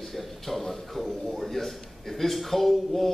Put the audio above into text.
Just got to talk about the Cold War. Yes, if it's Cold War.